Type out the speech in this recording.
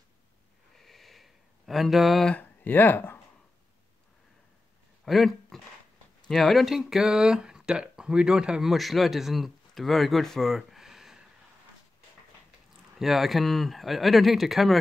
And yeah, I don't think that we don't have much light isn't very good for. Yeah, I don't think the camera.